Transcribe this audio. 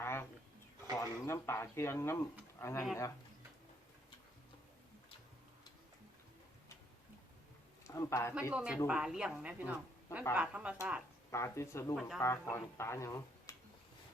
ขอนน้ำปลาเคียนน้ำอันนั้นนะ น้ำปลา มันบ่แม่น ติดสะดุ้ง ปลาเลี้ยงแม่พี่น้องมันปลาธรรมชาติ ปลาติดสะดุ้งปลาขอนปลาหยัง